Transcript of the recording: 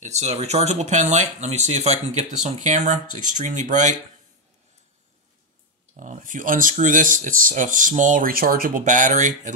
It's a rechargeable penlight. Let me see if I can get this on camera. It's extremely bright. If you unscrew this, it's a small rechargeable battery. It